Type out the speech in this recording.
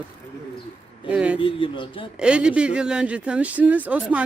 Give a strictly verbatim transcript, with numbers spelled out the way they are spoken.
Evet. elli bir yıl önce elli bir yıl önce tanıştınız. Osman.